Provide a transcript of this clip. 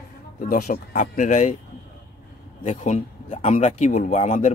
তো দর্শক, আপনারাই দেখুন আমরা কি বলবো, আমাদের।